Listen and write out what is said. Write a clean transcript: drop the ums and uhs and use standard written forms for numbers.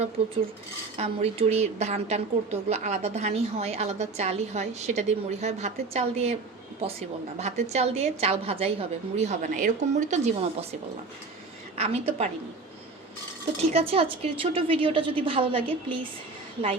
প্রচুর মুড়ি টুড়ি ধান টান করতো, ওগুলো আলাদা ধানই হয়, আলাদা চালই হয়, সেটা দিয়ে মুড়ি হয়। ভাতের চাল দিয়ে পসিবল না, ভাতের চাল দিয়ে চাল ভাজাই হবে, মুড়ি হবে না। এরকম মুড়ি তো জীবনও পসিবল না, আমি তো পারিনি। তো ঠিক আছে, আজকের ছোটো ভিডিওটা যদি ভালো লাগে প্লিজ লাইক।